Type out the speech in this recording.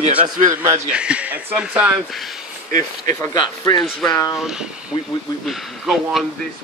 Yeah, that's where the magic at. And sometimes if I got friends round, we go on this.